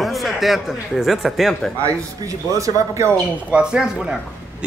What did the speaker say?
370. 370? Mas o Speed Buster vai porque uns 400, boneco?